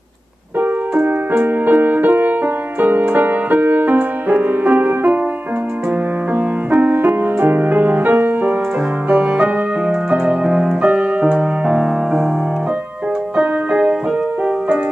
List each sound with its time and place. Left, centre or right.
0.6 s music: right
6.3 s music: right
9.1 s piano: right
10.8 s music: right
13.4 s keyboard: right